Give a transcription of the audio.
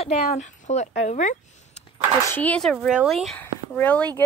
Down, pull it over. Because she is a really, really good.